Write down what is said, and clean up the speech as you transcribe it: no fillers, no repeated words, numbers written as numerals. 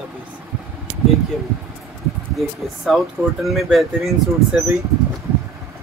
Piece देखिए भाई, देखिए साउथ कॉटन में बेहतरीन सूट्स है भाई।